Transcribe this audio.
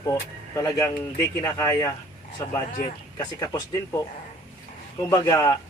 Po, talagang di kinakaya sa budget kasi kapos din po. Kumbaga,